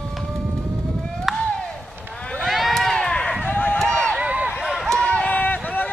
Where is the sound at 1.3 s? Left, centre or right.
Centre.